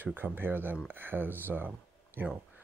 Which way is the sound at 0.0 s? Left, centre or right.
Right.